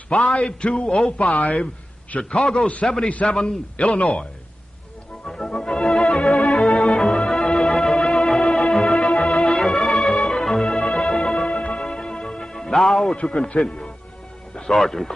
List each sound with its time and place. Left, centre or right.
0.1 s a man's voice: left
1.1 s speech: left
2.1 s a man's voice: centre
5.2 s music: centre
5.9 s organ: centre
6.9 s music: centre
13.1 s a man's voice: left
14.7 s speech: centre